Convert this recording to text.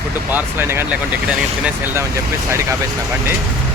Food parcel అయినా కానీ లేకుంటే ఎక్కడైనా కానీ తినేసి వెళ్దామని చెప్పి సైడ్కి ఆపేసిన బండి.